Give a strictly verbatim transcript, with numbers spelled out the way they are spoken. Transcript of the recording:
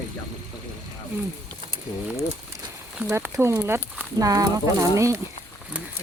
อืม ลัดทุ่งลัดนามาขนาดนี้